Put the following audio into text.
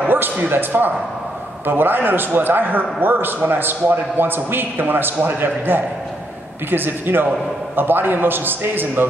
Works for you, that's fine. But what I noticed was I hurt worse when I squatted once a week than when I squatted every day. Because if, you know, a body in motion stays in motion.